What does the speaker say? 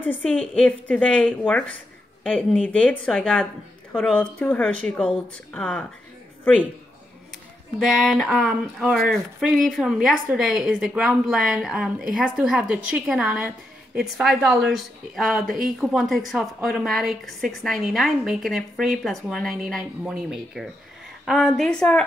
To see if today works, and it did, so I got total of 2 Hershey Golds free. Then our freebie from yesterday is the ground blend. It has to have the chicken on it. It's $5. The e-coupon takes off automatic $6.99, making it free plus $1.99 moneymaker. These are